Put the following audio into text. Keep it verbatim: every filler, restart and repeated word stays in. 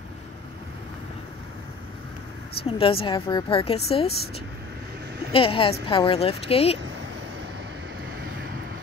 This one does have rear park assist. It has power lift gate.